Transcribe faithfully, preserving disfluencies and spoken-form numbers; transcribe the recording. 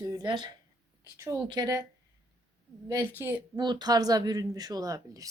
Söyler. Çoğu kere belki bu tarza bürünmüş olabilir.